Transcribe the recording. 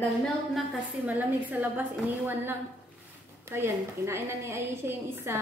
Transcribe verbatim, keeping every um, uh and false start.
Nag-melt na kasi malamig sa labas, iniwan lang. So, ayan, kinain na ni Aisha yung isa.